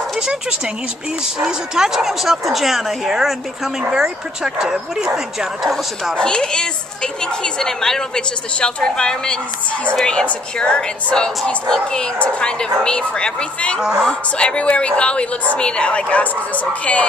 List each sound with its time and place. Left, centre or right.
1.4 s speech: centre
6.1 s speech: centre
13.7 s speech: centre
14.4 s a woman's voice: left